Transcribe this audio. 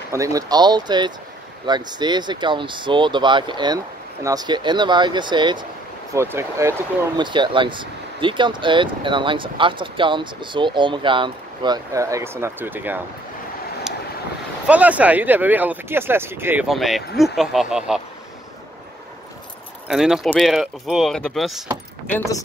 Want ik moet altijd langs deze kant zo de wagen in. En als je in de wagen zit, voor terug uit te komen, moet je langs die kant uit en dan langs de achterkant zo omgaan voor ergens naartoe te gaan. Voilà, jullie hebben weer al een verkeersles gekregen van mij. En nu nog proberen voor de bus in te